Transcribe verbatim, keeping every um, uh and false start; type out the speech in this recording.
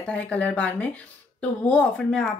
है कलर बार में, तो वो ऑफर मैं आप।